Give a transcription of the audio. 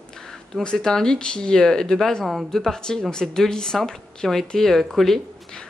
Donc c'est un lit qui est de base en deux parties, donc c'est deux lits simples qui ont été collés.